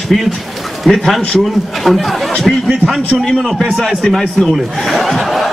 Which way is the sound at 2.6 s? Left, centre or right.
Right.